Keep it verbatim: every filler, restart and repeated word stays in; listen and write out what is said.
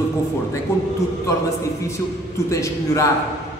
De conforto. É quando tudo torna-se difícil, tu tens que melhorar.